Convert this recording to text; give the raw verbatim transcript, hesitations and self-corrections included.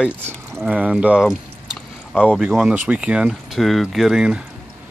And um, I will be going this weekend to getting